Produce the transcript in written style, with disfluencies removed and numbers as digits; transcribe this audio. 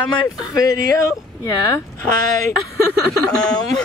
My video? Yeah. Hi.